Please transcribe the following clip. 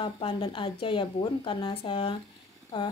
Pandan aja ya bun, karena saya